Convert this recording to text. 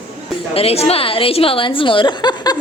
Reshma, Reshma, once more.